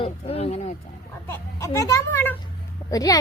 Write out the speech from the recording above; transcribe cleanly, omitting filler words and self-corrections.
അങ്ങനെ വെച്ചാ. എത്ര ഗ്രാം വേണം? ഒരു.